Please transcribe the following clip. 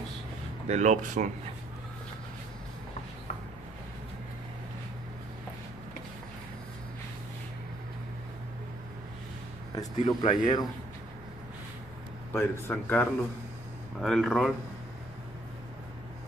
De Lobson. Estilo playero. Para ir a San Carlos, a dar el rol.